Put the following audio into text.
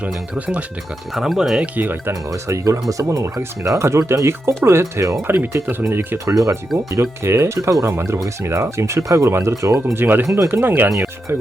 이런 형태로 생각하시면 될 것 같아요. 단 한 번의 기회가 있다는 거. 그래서 이걸 한번 써보는 걸로 하겠습니다. 가져올 때는 이렇게 거꾸로 해도 돼요. 팔이 밑에 있던 소리는 이렇게 돌려가지고 이렇게 7, 8, 9로 한번 만들어 보겠습니다. 지금 7, 8, 9로 만들었죠. 그럼 지금 아직 행동이 끝난 게 아니에요. 7, 8, 9.